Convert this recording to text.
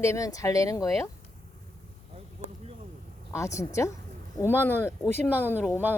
내면 잘 내는 거예요? 아니, 그거는 훌륭한 거지. 아, 진짜? 5만 원, 50만 원으로 5만.